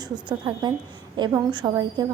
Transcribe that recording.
সুস্থ থাকবেন এবং সবাইকে।